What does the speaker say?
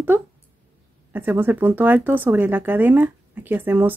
Hacemos el punto alto sobre la cadena. Aquí hacemos